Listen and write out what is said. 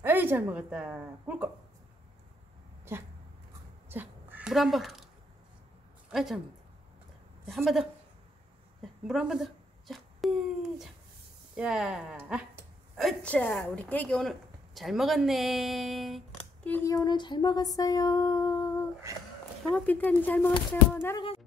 에이, 잘 먹었다. 꿀꺽. 자, 자, 물 한 번. 아이, 잘 먹었다. 자, 한 번 더. 자, 물 한 번 더. 자, 자, 야, 으차, 우리 깨기 오늘 잘 먹었네. 깨기 오늘 잘 먹었어요. 종합비타민 잘 먹었어요. 날아가.